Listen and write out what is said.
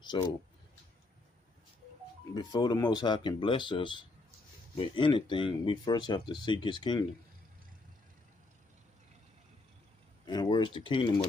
So before the Most High can bless us with anything, we first have to seek his kingdom. And where's the kingdom of